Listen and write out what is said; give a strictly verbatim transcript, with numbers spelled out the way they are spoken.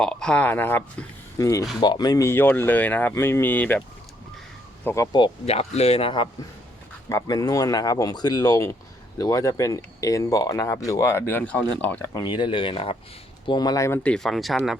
เบาะผ้านะครับ นี่เบาะไม่มีย่นเลยนะครับ ไม่มีแบบ สกปรกยับเลยนะครับ ปรับ manual นะครับ ผมขึ้นลง หรือว่าจะเป็นเอนเบาะนะครับ หรือว่าเลื่อนเข้าเลื่อนออกจากตรงนี้ได้เลยนะครับ พวงมาลัย multifunction นะครับ